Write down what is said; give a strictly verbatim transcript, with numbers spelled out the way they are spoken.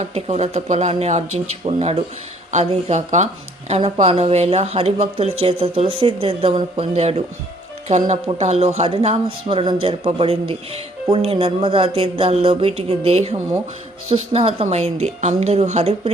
కార్తీక వ్రత ఫలాన్ని ఆర్జించుకున్నాడు. అదేకాక అనపాన వేళ హరిభక్తుల చేత తులసి తీర్థమును పొందాడు. కర్ణపుటాల్లో హరినామస్మరణం జరపబడింది. పుణ్య నర్మదా తీర్థాల్లో వీటికి దేహము సుస్నాతమైంది. అందరూ హరిప్రియ.